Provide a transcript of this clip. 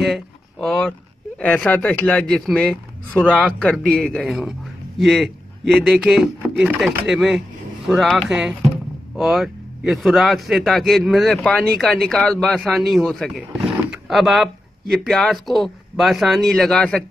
है और ऐसा तसला जिसमें सुराख कर दिए गए हों। ये देखें, इस तसले में सुराख हैं और ये सुराख से ताकि इसमें से पानी का निकाल बासानी हो सके। अब आप ये प्याज को बासानी लगा सकते।